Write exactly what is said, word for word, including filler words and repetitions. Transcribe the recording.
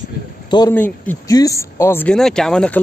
to'rt ming ikki yuz ozgina kamini qilib.